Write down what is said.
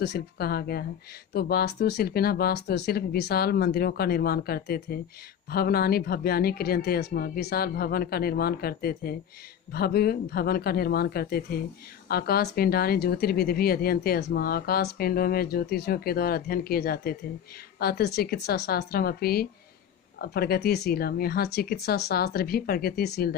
वास्तुशिल्प कहा गया है। तो वास्तुशिल्पिनः वास्तुशिल्प विशाल मंदिरों का निर्माण करते थे। भवनानि भव्यानि क्रियन्ते स्म, विशाल भवन का निर्माण करते थे, भव्य भवन का निर्माण करते थे। आकाश पिंडानि ज्योतिर्विद्भिः अधीयन्ते स्म, आकाश पिंडों में ज्योतिषियों के द्वारा अध्ययन किए जाते थे। अत्र चिकित्सा शास्त्रम अपि प्रगतिशीलम, यहाँ चिकित्सा शास्त्र भी प्रगतिशील।